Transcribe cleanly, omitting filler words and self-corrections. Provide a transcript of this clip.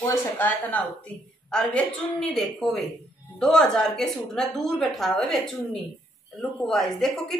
कोई शिकायत ना होती। और वे चुन्नी देखो, वे 2000 के सूट ने दूर बैठा हुए वे चुन्नी, लुक वाइज देखो।